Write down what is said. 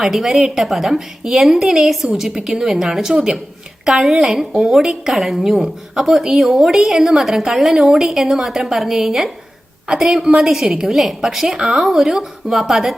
അടിവരയിട്ട പദം എന്തിനെ സൂചിപ്പിക്കുന്നു എന്നാണ് ചോദ്യം. കള്ളൻ ഓടിക്കളഞ്ഞു. അപ്പോൾ ഈ ഓടി എന്ന് മാത്രം, കള്ളൻ ഓടി എന്ന് മാത്രം പറഞ്ഞു കഴിഞ്ഞാൽ അത്രയും മതി ശരിക്കും അല്ലേ? പക്ഷെ ആ ഒരു പദ